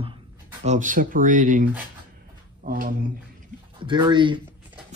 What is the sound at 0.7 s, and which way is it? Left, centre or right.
Speech, right.